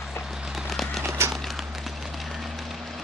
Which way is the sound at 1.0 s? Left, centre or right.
Right.